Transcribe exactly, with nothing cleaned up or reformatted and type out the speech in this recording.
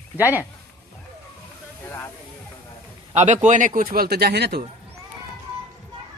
जाए ना। अबे कोई नहीं कुछ बोलते जाए ना तू।